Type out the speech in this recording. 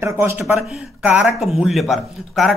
Cost per, कारक मूल्य पर। कारक।